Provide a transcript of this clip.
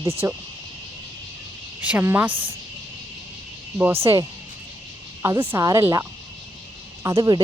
ശ്രദ്ധിച്ചു. ഷമ്മാസ്, ബോസേ, അത് സാരല്ല, അത് വിട്.